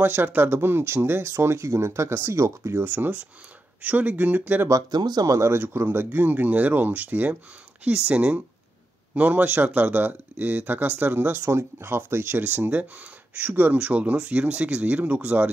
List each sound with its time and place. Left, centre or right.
0.0 s speech: right
2.8 s speech: right
4.6 s speech: right
5.9 s speech: right